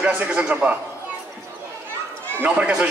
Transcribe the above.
Gràcia que se'ns en va. No perquè.